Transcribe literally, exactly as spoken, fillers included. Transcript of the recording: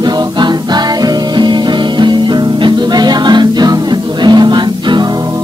Yo cantaré en su bella mansión, en su bella mansión.